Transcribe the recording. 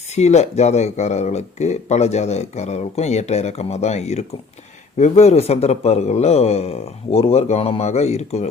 சில ஜாதகக்காரர்களுக்கு பல ஜாதகக்காரர்களுக்கும் ஏற்ற இறக்கமாக தான் இருக்கும். வெவ்வேறு சந்தர்ப்பங்களில் ஒருவர் கவனமாக இருக்க.